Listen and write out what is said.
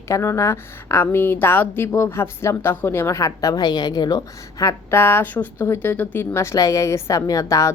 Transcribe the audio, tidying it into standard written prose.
কেননা আমি দাওয়াত দিব ভাবছিলাম, তখনই আমার হাতটা ভেঙে গেল। হাতটা সুস্থ হইতে হইতে 3 মাস লেগে গেছে, আমি আর দাওয়াত।